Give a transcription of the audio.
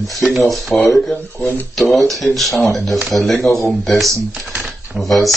Finger folgen und dorthin schauen, in der Verlängerung dessen, was